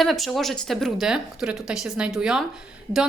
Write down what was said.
Chcemy przełożyć te brudy, które tutaj się znajdują, do